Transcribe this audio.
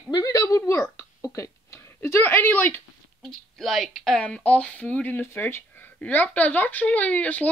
Maybe that would work. Okay. Is there any, like, off food in the fridge? Yep, there's actually a